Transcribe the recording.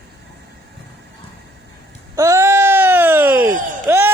เอ้ยเอ้